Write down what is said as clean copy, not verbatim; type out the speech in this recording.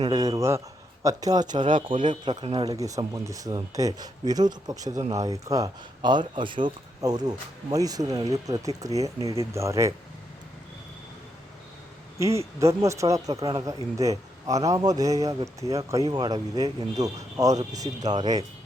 ನಡೆದಿರುವ ಅತ್ಯಾಚಾರ, ಕೊಲೆ ಪ್ರಕರಣಗಳಿಗೆ ಸಂಬಂಧಿಸಿದಂತೆ ವಿರೋಧ ಪಕ್ಷದ ನಾಯಕ ಆರ್. ಅಶೋಕ್ ಅವರು ಮೈಸೂರಿನಲ್ಲಿ ಪ್ರತಿಕ್ರಿಯೆ ನೀಡಿದ್ದಾರೆ. ಈ ಧರ್ಮಸ್ಥಳ ಪ್ರಕರಣದ ಹಿಂದೆ ಅನಾಮಧೇಯ ವ್ಯಕ್ತಿಯ ಕೈವಾಡವಿದೆ ಎಂದು ಆರೋಪಿಸಿದ್ದಾರೆ.